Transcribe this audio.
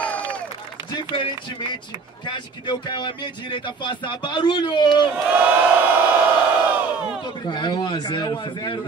Diferentemente, quem acha que deu Kael à minha direita, faça barulho! Muito obrigado. Kael 1 a 0, 1 a 0.